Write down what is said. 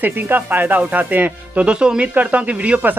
Setting का फायदा उठाते हैं। तो दोस्तों उम्मीद करता हूँ कि वीडियो पसंद।